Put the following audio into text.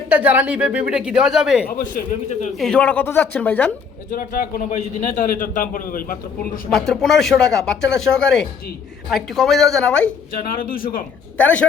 একটা যারা নিবে বেবিটা কি দেওয়া যাবে? অবশ্যই বেবিটা তো। এই জোড়া কত যাচ্ছেন ভাইজান? এই জোড়াটা কোনো ভাই যদি নেয় তাহলে এটার দাম পড়বে ভাই মাত্র 1500। মাত্র 1500 টাকা বাচ্চাটা সহকারে। জি। আর একটু কমে দেওয়া যায় না ভাই? জান আরো 200 কম। 1300।